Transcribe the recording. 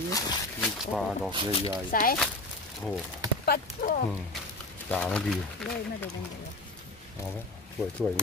มีปลาดอกใหญ่ๆ ใส่ โอ้โห ปัดโธ่ ตาไม่ดี เลยมาได้จังได๋ เอาไว้ สวยๆ